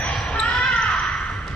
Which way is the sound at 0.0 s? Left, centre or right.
Left.